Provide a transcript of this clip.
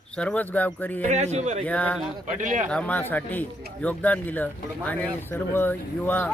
सर्वच गावकरी यांनी या कामासाठी योगदान दिलं आणि सर्व युवा.